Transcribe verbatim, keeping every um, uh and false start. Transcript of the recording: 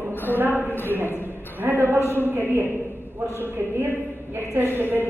منقولة للجهات. هذا ورش كبير، ورش كبير يحتاج كذلك.